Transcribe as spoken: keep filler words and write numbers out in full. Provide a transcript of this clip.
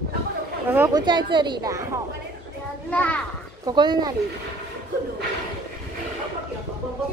狗狗不在这里啦，吼。狗狗在那里。